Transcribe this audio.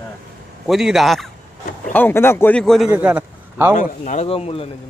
கொதிக்குதா? அவங்க தான் கொதிக்க அவங்க நடக்க முடியல.